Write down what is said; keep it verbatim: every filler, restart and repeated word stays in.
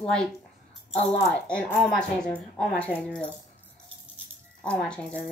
Like, a lot. And all my chains are, all my chains are real. All my chains are real.